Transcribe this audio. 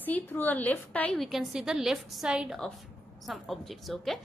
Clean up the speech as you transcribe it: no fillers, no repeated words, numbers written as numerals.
See through the left eye, we can see the left side of some objects, okay.